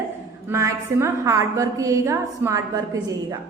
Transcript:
Maximum hard work ചെയ്യുക, smart work ചെയ്യുക.